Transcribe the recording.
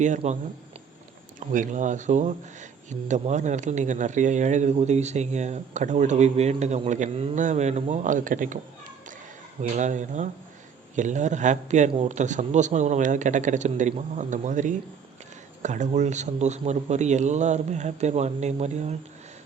இருப்பாங்க. ஓகேங்களா? ஸோ இந்த மாதிரி நேரத்தில் நீங்கள் நிறைய ஏழைகளுக்கு உதவி செய்யுங்க. கடவுள்கிட்ட போய் வேண்டுங்க. உங்களுக்கு என்ன வேணுமோ அது கிடைக்கும். ஓகேங்களா? ஏன்னா எல்லோரும் ஹாப்பியாக இருக்கும். ஒருத்தர் சந்தோஷமாக இருக்கணும், நம்ம ஏதாவது கேட்டால் கிடச்சிரும் தெரியுமா? அந்த மாதிரி கடவுள் சந்தோஷமாக இருப்பார், எல்லாருமே ஹாப்பியாக இருப்பாங்க. அன்னை மரியாள்.